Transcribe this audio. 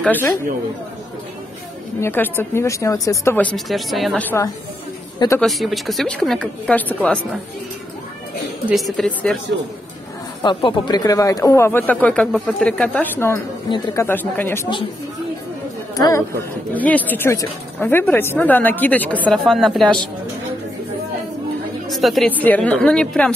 Скажи. Вишневый. Мне кажется, это не вишневый цвет. 180 лир, все, я нашла. Я такой с юбочкой. С юбочкой, мне кажется, классно. 230 лир. О, попу прикрывает. О, вот такой как бы под трикотаж, но он не трикотажный, конечно же. Ну, есть чуть-чуть выбрать. Ну да, накидочка, сарафан на пляж. 130 лир. Ну не прям.